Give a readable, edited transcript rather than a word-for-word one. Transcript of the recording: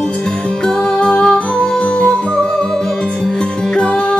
Gold, gold.